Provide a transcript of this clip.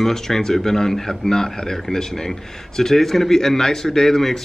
Most trains that we've been on have not had air conditioning. So today's gonna be a nicer day than we expected.